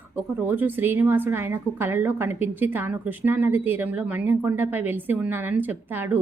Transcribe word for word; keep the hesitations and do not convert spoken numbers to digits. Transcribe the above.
ఒక రోజు శ్రీనివాసుడు ఆయనకు కలలో కనిపించి తాను కృష్ణానది తీరంలో మన్యంకొండపై వెలిసి ఉన్నానని చెప్తాడు.